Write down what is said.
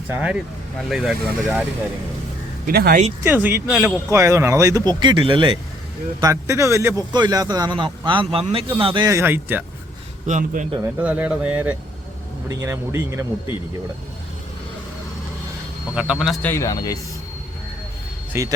ചാരി നല്ല ഇതായിട്ട് നല്ല ചാരും കാര്യങ്ങളും. പിന്നെ ഹൈറ്റ് സീറ്റിന് നല്ല പൊക്കം ആയതുകൊണ്ടാണ്. അതോ ഇത് പൊക്കിയിട്ടില്ലല്ലേ? തട്ടിന് വലിയ പൊക്കം ഇല്ലാത്ത കാരണം ആ വന്നേക്കുന്ന അതേ ഹൈറ്റാ. ഇതാണ് ഇപ്പോൾ എന്റെ തലയുടെ നേരെ ഇവിടെ ഇങ്ങനെ മുടി ഇങ്ങനെ മുട്ടിയിരിക്കും ഇവിടെ. അപ്പം കട്ടപ്പന സ്റ്റൈലാണ് ഗൈസ് സീറ്റ്.